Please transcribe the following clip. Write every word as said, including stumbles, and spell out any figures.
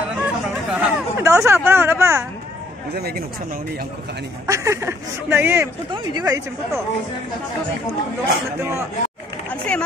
Daw sa apa na apa? Musa makin nuksan nauni yang ko kaani. Nai photo video khai chim photo. Anse.